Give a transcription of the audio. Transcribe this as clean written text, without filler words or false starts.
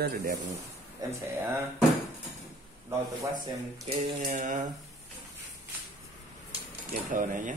Rất là đẹp. Em sẽ đo cho các bác xem cái điện thờ này nhé.